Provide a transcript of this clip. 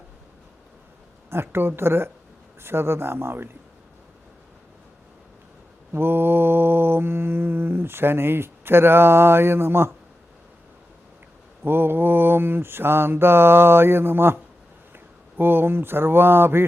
അഷ്ടോത്തര ശതനാമാവലി. ഓം ശനൈശ്ചരായ നമഃ. ഓം ശാന്തായ നമഃ. ഓം.